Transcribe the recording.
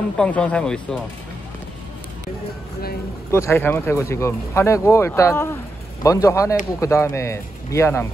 빵 좋아하는 사람이 어딨어? 또 자기 잘못하고 지금 화내고 일단 먼저 화내고 그 다음에 미안한 거.